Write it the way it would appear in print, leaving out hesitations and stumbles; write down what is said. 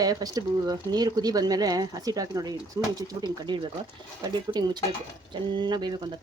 First ನೀರು ಕುದಿ ಬಂದಮೇಲೆ ಹಸಿಟ್ಟು ಹಾಕಿ ನೋಡಿ, ಸುಮ್ಮನೆ ಚುಚ್ಬಿಟ್ಟು ಹಿಂಗೆ ಕಡ್ಡಿ ಇಡಬೇಕು. ಕಡ್ಡಿ ಇಟ್ಬಿಟ್ಟು ಹಿಂಗೆ ಮುಚ್ಚಬೇಕು. ಚೆನ್ನಾಗಿ ಬೇಯಬೇಕು ಒಂದು.